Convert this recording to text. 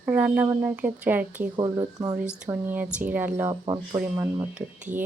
রান্নাবান্নার ক্ষেত্রে আর কি হলুদ, মরিচ, ধনিয়া জিরা, লবণ পরিমাণ মতো দিয়ে।